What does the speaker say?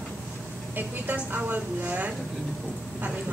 Ekuitas awal bulan 45.